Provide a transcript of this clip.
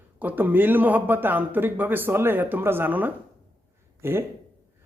কত মিল মহব্বতে আন্তরিকভাবে চলে, তোমরা জানো না? এ?